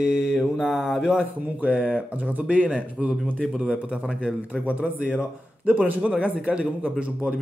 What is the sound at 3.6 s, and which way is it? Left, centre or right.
Speech, right.